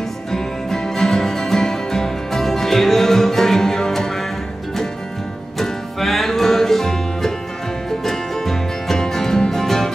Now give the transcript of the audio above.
It'll break your mind. Find what you will find.